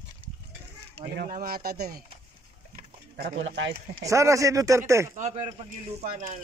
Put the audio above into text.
Wala na mata dun eh. Tara, tulak tayo. Sana si Duterte. Pero pag yung lupa na.